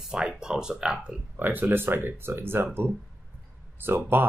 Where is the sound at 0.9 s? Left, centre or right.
Right.